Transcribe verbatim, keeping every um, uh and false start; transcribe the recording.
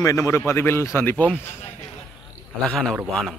இன்னும் ஒரு பதிவில் சந்திப்போம். அழகான ஒரு வானம்.